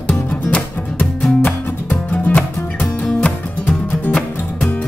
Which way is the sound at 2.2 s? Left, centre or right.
Left.